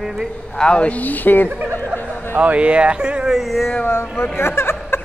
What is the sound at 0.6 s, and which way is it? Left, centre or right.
Speech, centre.